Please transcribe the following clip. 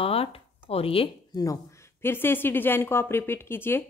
8 और ये 9। फिर से इसी डिजाइन को आप रिपीट कीजिए।